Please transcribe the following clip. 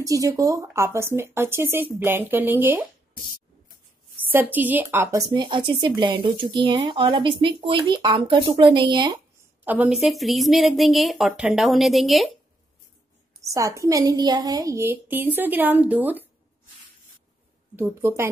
चीज़ों को आपस में अच्छे से ब्लेंड कर लेंगे। सब चीज़ें आपस में अच्छे से ब्लेंड हो चुकी हैं और अब इसमें कोई भी आम का टुकड़ा नहीं है। अब हम इसे फ्रीज में रख देंगे और ठंडा होने देंगे। साथ ही मैंने लिया है ये 300 ग्राम दूध। दूध को पैन।